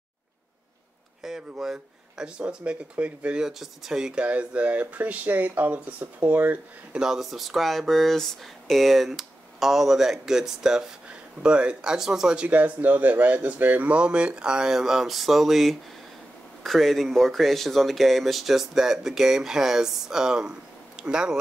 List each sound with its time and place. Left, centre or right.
1.2 s speech: centre; by 6.6 s right
6.9 s speech: centre
12.4 s speech: right